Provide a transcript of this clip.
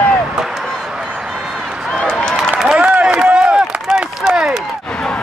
Nice save, Brooke! Nice save!